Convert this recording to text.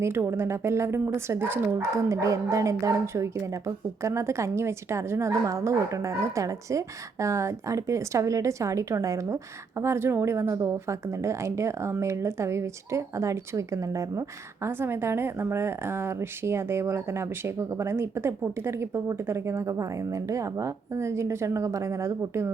എഴുന്നേറ്റ് ഓടുന്നുണ്ട്. അപ്പോൾ എല്ലാവരും കൂടെ ശ്രദ്ധിച്ച് നോക്കുന്നുണ്ട്, എന്താണെന്ന് ചോദിക്കുന്നുണ്ട്. അപ്പോൾ കുക്കറിനകത്ത് കഞ്ഞി വെച്ചിട്ട് അർജുൻ അത് മറന്നു പോയിട്ടുണ്ടായിരുന്നു. തിളച്ച് അടുപ്പിൽ സ്റ്റവിലോട്ട് ചാടിയിട്ടുണ്ടായിരുന്നു. അപ്പോൾ അർജുൻ ഓടി വന്ന് അത് ഓഫാക്കുന്നുണ്ട്. അതിന്റെ മേളിൽ തവി വെച്ചിട്ട് അത് അടിച്ചു വെക്കുന്നുണ്ടായിരുന്നു. ആ സമയത്താണ് നമ്മുടെ ഋഷി അതേപോലെ തന്നെ അഭിഷേകൊക്കെ പറയുന്നത് ഇപ്പോഴത്തെ പൊട്ടിത്തെറിക്കും, ഇപ്പോൾ പൊട്ടിത്തെറിക്കും എന്നൊക്കെ പറയുന്നുണ്ട്. അപ്പോൾ ജിൻഡോ ചേട്ടനൊക്കെ പറയുന്നുണ്ട് അത് പൊട്ടിയൊന്നും.